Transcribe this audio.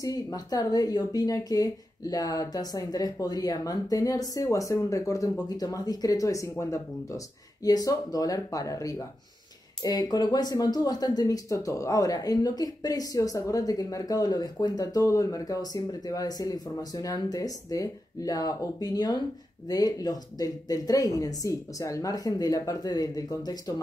Más tarde y opina que la tasa de interés podría mantenerse o hacer un recorte un poquito más discreto de 50 puntos. Y eso, dólar para arriba. Con lo cual se mantuvo bastante mixto todo. Ahora, en lo que es precios, acordate que el mercado lo descuenta todo, el mercado siempre te va a decir la información antes de la opinión del trading en sí, o sea, al margen de la parte del contexto.